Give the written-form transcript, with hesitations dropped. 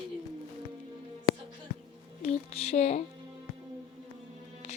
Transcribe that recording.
Geçe.